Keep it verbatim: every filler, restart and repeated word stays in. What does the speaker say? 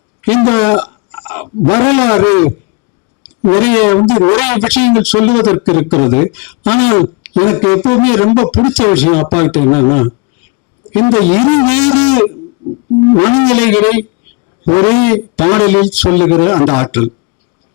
இந்த வரலாறு நிறைய வந்து நிறைய விஷயங்கள் சொல்லுவதற்கு இருக்கிறது. ஆனால் எனக்கு எப்பவுமே ரொம்ப பிடிச்ச விஷயம் அப்பா கிட்ட என்னன்னா, இந்த இரு வேறு மனநிலைகளை ஒரே பாடலில் சொல்லுகிற அந்த ஆற்றல்.